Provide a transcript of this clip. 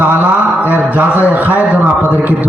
তাআলা এর জাযায়ে খায়ের যেন আপনাদেরকে।